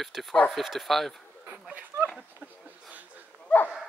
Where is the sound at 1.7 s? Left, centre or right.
Right.